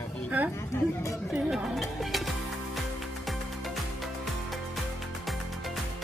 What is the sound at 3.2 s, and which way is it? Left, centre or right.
Music, centre.